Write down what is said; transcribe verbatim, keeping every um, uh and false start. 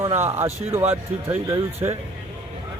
આશીર્વાદથી થઈ રહ્યું છે.